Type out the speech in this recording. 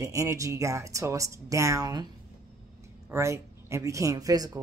The energy got tossed down, right? And became physical.